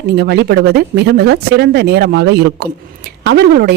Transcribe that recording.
நீங்க வழிபடுவது மிக மிக சிறந்த நேரமாக இருக்கும். அவர்களுடைய